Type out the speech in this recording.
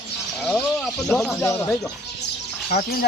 હા, આપણને સમજ આવે. લઈ જાઓ. હાચવીને.